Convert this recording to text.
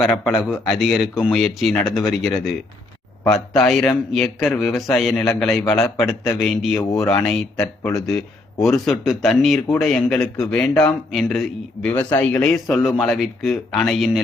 பரப்பளவு அதிகரிக்கும் முயற்சி நடந்து வருகிறது. 10,000 ஏக்கர் விவசாய நிலங்களை வளப்படுத்த வேண்டிய ஓர் அணை தற்பொழுது ஒரு சொட்டு தண்ணீர் கூட எங்களுக்கு வேண்டாம் என்று விவசாயிகளே சொல்லும் அளவிற்கு அணையின்.